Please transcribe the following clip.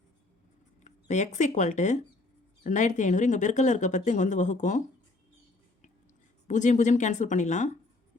இப்போ X equal to 2500. இங்கே பெருக்கல்ல இருக்க 10 இங்கே வந்து வகுக்கும். 0 0 கேன்சல் பண்ணிடலாம்.